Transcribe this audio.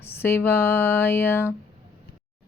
శివాయ.